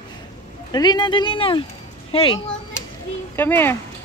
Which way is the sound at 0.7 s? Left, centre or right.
Centre.